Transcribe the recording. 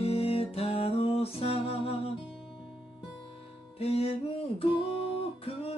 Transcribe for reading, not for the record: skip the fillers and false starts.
えたのさ。天国。